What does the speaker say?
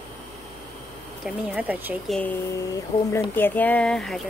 Cov me nyuam nyob tom tsev ces hu nplawg ntias thiab hais rau.